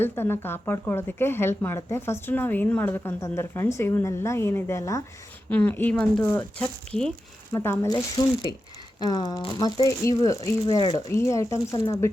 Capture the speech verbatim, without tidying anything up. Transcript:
ಹೆಲ್ತನ್ನು ಕಾಪಾಡ್ಕೊಳ್ಳೋದಕ್ಕೆ help ಮಾಡುತ್ತೆ. First ನಾವು ಏನು ಮಾಡಬೇಕಂತಂದ್ರೆ ಫ್ರೆಂಡ್ಸ್, ಇವನ್ನೆಲ್ಲ ಏನಿದೆ ಅಲ್ಲ, ಈ ಒಂದು ಚಕ್ಕಿ ಮತ್ತು ಆಮೇಲೆ ಶುಂಠಿ ಮತ್ತು ಇವು ಇವೆರಡು ಈ ಐಟಮ್ಸನ್ನು ಬಿಟ್ಟು.